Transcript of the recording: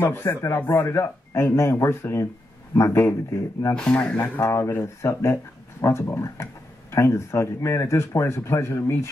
Upset that I brought it up. Ain't nothing worse than my baby did. You know what I'm talking about? And I can already accept that. Well, that's a bummer. Change the subject. Man, at this point, it's a pleasure to meet you.